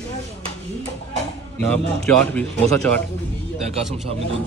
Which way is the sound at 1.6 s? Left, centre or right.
Centre.